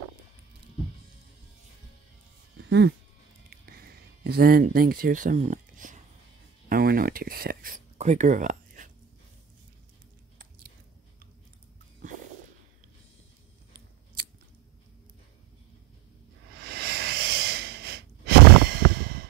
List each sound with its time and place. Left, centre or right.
3.4 s a sound: right
6.7 s speech: right
16.6 s breathing: right